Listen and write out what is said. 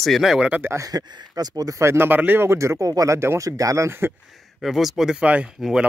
Se hina hi wela ka Spotify, nambara leyi va ku dyi ri kona kwala dya n'wa swigala vo Spotify ni wela.